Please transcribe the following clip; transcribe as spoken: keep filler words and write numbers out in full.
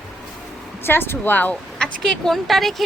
Just wow. আজকে কোনটা রেখে।